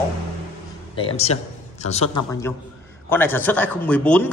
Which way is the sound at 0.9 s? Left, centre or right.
Centre.